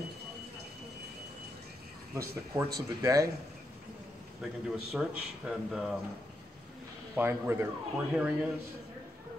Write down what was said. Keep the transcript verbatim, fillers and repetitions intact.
List the courts of the day. They can do a search and um, find where their court hearing is.